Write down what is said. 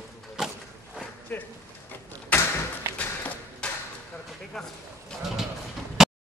Ce? Carcoteca?